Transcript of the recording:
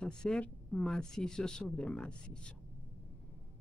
A hacer macizo sobre macizo.